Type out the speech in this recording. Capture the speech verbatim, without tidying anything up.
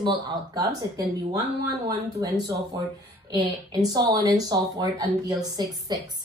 Outcomes. It can be one, one, one, two, and so forth, and so on and so forth until six, six.